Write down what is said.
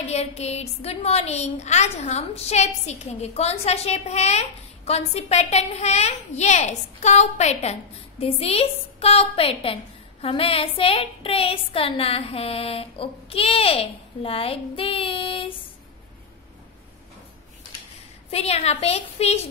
Dear kids, good morning. आज हम shape सीखेंगे। कौन सा शेप है, कौन सी पैटर्न है? Yes, cow pattern. This is cow pattern. हमें ऐसे ट्रेस करना है। Okay, like this. फिर यहाँ पे एक फिश।